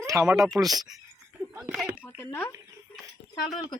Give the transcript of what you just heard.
టమాటా పులుసు. వంకాయ పోతున్నా, చాలా రోజులకి.